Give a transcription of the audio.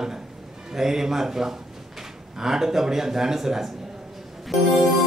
தைரியமாக இருக்கலாம். அடுத்தபடியாக தனுசு ராசி.